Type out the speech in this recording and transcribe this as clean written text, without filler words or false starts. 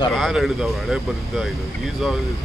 ಯಾರು ಹೇಳಿದವ್ರು ಹಳೆ ಬರಿದ ಇದು?